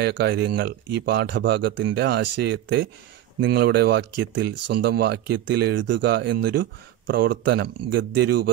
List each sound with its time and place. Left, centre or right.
0.0 s speech: right